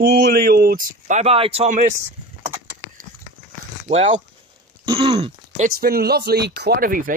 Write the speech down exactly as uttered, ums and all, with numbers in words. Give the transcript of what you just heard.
Really old. Bye bye, Thomas. Well, it's been lovely, quite a evening.